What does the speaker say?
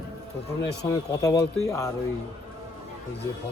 টোটনের সঙ্গে কথা বল তুই, আর ওই যে।